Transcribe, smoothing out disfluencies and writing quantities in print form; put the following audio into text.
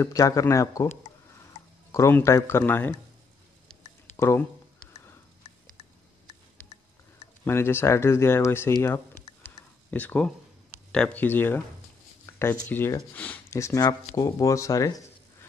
क्या करना है, आपको क्रोम टाइप करना है। क्रोम मैंने जैसा एड्रेस दिया है वैसे ही आप इसको टाइप कीजिएगा। इसमें आपको बहुत सारे